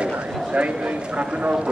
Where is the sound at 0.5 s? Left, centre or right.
Right.